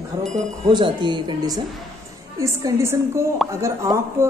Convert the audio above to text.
घरों पर हो जाती है ये कंडीशन। इस कंडीशन को अगर आप